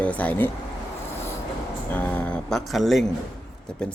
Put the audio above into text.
สายนี้ ปลั๊กคันเร่งจะเป็น